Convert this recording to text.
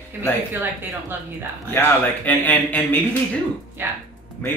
It makes you feel like they don't love you that much. Yeah, like, and maybe they do. Yeah. Maybe.